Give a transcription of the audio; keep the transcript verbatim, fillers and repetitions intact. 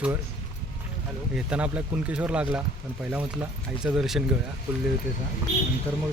येताना आपल्या कुणकेश्वर लागला, पण पहिला म्हटलं आईचं दर्शन घेऊया कुलदेवतेचा, नंतर मग.